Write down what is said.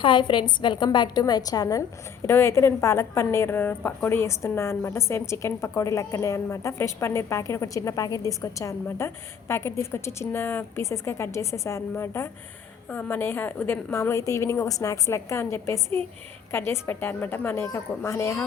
Hi friends, welcome back to my channel. ఈరోజు అయితే నేను పాలక్ పన్నీర్ పకోడీ చేస్తున్నాను అనమాట. సేమ్ చికెన్ పకోడీ లెక్కనే అనమాట. ఫ్రెష్ పన్నీర్ ప్యాకెట్ ఒక చిన్న ప్యాకెట్ తీసుకొచ్చాను అనమాట. ప్యాకెట్ తీసుకొచ్చి చిన్న పీసెస్గా కట్ చేసేసాను అనమాట. మా నేహ ఉదయం మామూలుగా అయితే ఈవినింగ్ ఒక స్నాక్స్ లెక్క అని చెప్పేసి కట్ చేసి పెట్టాను అనమాట. మా నేహ.